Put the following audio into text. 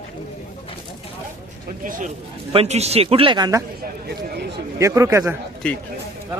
2500. कुठला आहे कांदा? एक रुपयाचा. ठीक.